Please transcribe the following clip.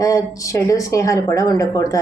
చెడు స్నేహాలు కూడా ఉండకూడదు.